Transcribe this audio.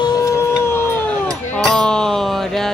Oh, that.